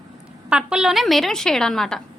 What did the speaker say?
పర్పుల్లోనే maroon shade అనమాట.